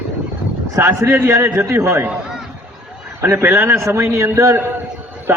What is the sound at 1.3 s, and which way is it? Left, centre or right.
Speech, right.